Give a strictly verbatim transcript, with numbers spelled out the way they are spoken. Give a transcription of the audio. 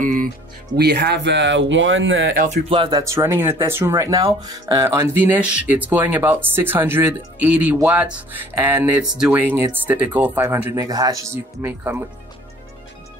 Um, we have uh, one uh, L three Plus that's running in the test room right now uh, on Vnish. It's pulling about six hundred eighty watts and it's doing its typical five hundred mega hashes you may come.